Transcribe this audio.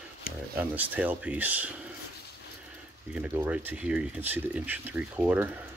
All right, on this tailpiece, you're going to go right to here. You can see the 1 3/4.